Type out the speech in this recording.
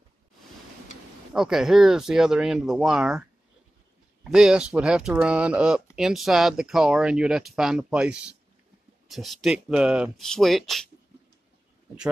Okay, here's the other end of the wire. This would have to run up inside the car, and you would have to find a place to stick the switch. It's